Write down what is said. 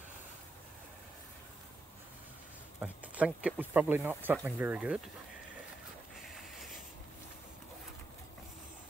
I think it was probably not something very good.